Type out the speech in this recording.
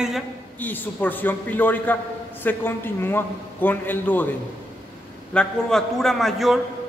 Y su porción pilórica se continúa con el duodeno. La curvatura mayor